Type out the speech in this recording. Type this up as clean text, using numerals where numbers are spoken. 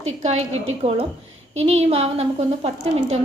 തിക്കായി കിട്ടിക്കോളും. ഇനി ഈ മാവ് നമുക്കൊന്ന് 10 മിനിറ്റ് ഒന്ന്